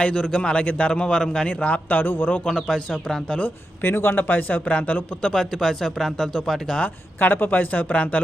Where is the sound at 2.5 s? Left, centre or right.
Centre.